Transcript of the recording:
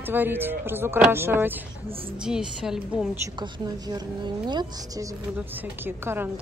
Творить, разукрашивать. Здесь альбомчиков, наверное, нет. Здесь будут всякие карандаши.